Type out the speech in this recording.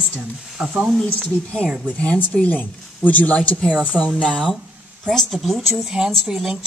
System, a phone needs to be paired with HandsFreeLink. Would you like to pair a phone now? Press the Bluetooth Hands-Free Link.